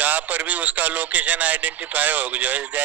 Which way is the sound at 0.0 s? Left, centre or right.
Right.